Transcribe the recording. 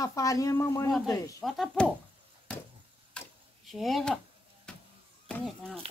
A farinha mamãe não deixa. Bota pouco. Chega.